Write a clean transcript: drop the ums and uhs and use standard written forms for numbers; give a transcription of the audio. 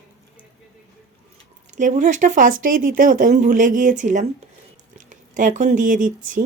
লেবুর রসটা ফার্স্টেই দিতে হতো, আমি ভুলে গিয়েছিলাম, তো এখন দিয়ে দিচ্ছি।